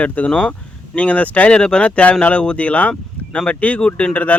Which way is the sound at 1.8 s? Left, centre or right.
Left.